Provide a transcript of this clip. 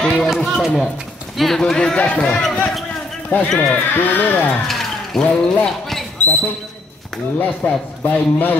To Aristania. Binigay kay Castro. Castro, tinira. Wala. Tapik. Last touch by Mayo.